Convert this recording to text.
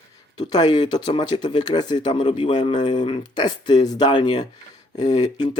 Tutaj to, co macie te wykresy, tam robiłem testy zdalnie.